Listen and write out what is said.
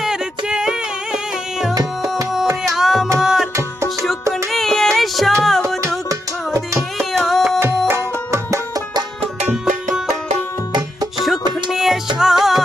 চেয়েও, আমার সুখ নিয়ে সব দুঃখ দিও, সুখ নিয়ে সব।